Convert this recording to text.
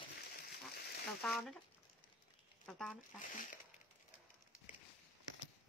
Đó, đầu to nữa đó. Đầu to nữa đó.